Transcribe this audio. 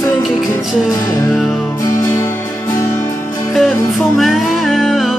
Think you can tell heaven from hell.